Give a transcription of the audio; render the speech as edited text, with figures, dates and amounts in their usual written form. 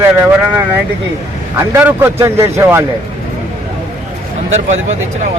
ఎవరైనా నైట్కి అందరూ క్వశ్చన్ చేసేవాళ్ళే. అందరు 10 10 ఇచ్చిన.